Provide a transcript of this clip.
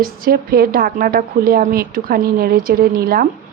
এসছে। ফের ঢাকনাটা খুলে আমি একটুখানি নেড়ে চেড়ে নিলাম।